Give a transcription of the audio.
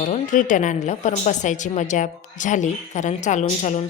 करून रिटर्न आणलं. पण बसायची मजा झाली, कारण चालून चालून.